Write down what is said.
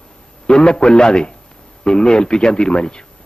എന്നെ കൊല്ലാതെ നിന്നെ ഏൽപ്പിക്കാൻ തീരുമാനിച്ചു.